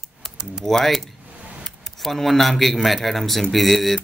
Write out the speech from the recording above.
Void fun1 नाम के एक मेथड हम सिंपली दे देते।